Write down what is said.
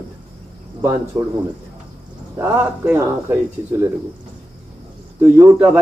बान छोड मुनत। ट्याक्कै आँखै छिचोलेर गयो। त्यो एउटा।